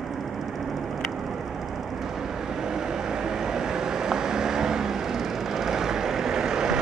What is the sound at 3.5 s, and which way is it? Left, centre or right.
Vehicle, centre.